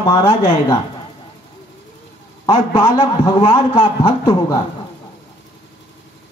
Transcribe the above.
मारा जाएगा और बालक भगवान का भक्त होगा।